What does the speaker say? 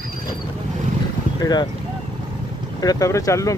ଏଇଟା ତାପରେ ଚାଲଲୁ।